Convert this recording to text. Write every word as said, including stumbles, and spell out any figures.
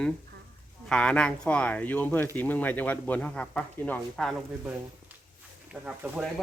ผานางค่อยอยู่อำเภอศรีเมืองใหม่จังหวัดอุบลเฮาครับปะพี่น้องสิพาลงไปเบิง นะครับแต่ผู้ใดบ่